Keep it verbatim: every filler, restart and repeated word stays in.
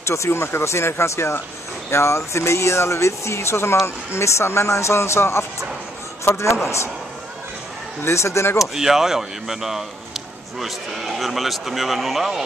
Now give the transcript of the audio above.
Og þrjú mörk, þetta sýnir kannski að já, þið megið alveg við því svo sem að missa menn aðeins aðeins að allt fari til fjandans. Liðsheildin er góð. Já, já, ég meina, þú veist, við erum að leysa þetta mjög vel núna.